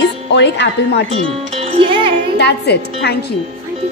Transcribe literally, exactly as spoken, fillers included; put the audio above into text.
और एक apple martini. That's it, thank you.